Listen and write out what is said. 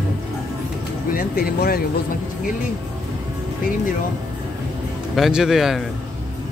Bülent, benim moralimi bozmak için geldin. Benimdir o. Bence de yani.